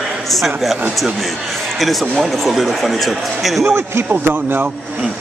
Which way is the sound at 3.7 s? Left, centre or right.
Right.